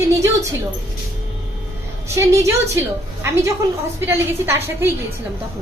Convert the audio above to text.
নিজেও ছিল, সে নিজেও ছিল। আমি যখন হসপিটালে গেছি তার সাথেই গিয়েছিলাম তখন।